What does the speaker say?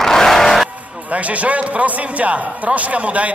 Takže Žolt, prosím ťa, troška mu daj.